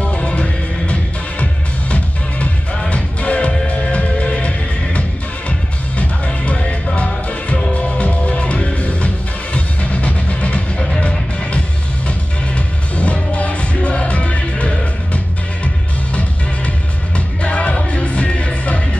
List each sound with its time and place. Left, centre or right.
0.0 s music: left
2.9 s music: left
7.7 s music: left